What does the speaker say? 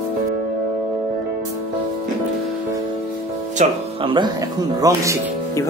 চলো আমরা এখন রং শিখি।